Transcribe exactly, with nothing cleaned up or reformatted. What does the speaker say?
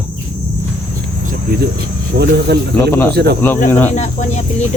Sa pido. Wala ka Wala pa na. Wala pa na. Wala pa na kuha niya apelyido.